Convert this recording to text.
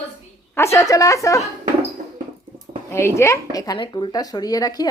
আসো, চলে আসো। এই যে এখানে টুলটা সরিয়ে রাখি।